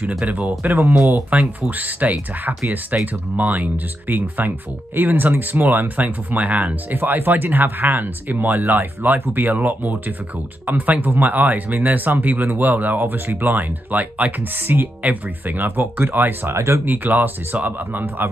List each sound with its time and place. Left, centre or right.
0.2 s speech: right
16.5 s speech: right
16.8 s speech: right